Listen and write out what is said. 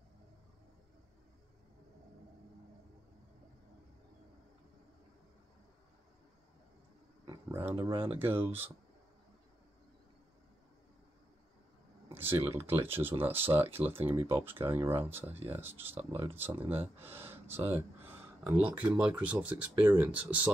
Round and round it goes. You can see little glitches when that circular thingamybob's going around, so yes, just uploaded something there. So, unlock your Microsoft experience.